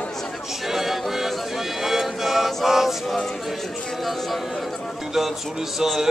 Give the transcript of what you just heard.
და ცულისა.